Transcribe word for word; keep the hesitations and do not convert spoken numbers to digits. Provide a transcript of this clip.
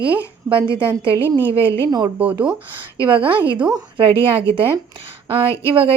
ಬಂದಿದೆ ಅಂತೇಳಿ ನೀವೇ ಇಲ್ಲಿ ನೋಡ್ಬೋದು. ಇವಾಗ ಇದು ರೆಡಿಯಾಗಿದೆ. ಇವಾಗ.